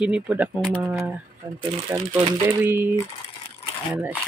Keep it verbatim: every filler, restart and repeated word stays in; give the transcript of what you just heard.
Kini pod akong mga kanton-kanton diri. Ana.